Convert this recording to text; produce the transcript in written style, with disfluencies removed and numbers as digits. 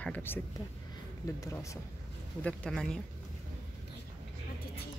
حاجة ب6 للدراسة، وده ب8.